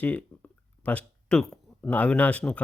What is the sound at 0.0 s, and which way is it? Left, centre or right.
Speech, left.